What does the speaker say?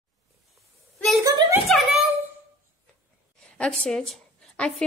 Welcome to my channel. Akshaj, I feel.